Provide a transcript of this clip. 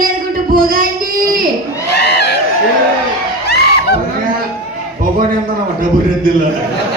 ಗುಟ್ಟು ಭೋಗಾನಿ. ಭಗವಾನ್ ಅಂದ ನಾವು ಡಬುರಿ ಅಂದಿಲ್ಲ.